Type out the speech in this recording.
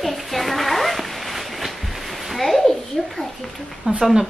On sort nos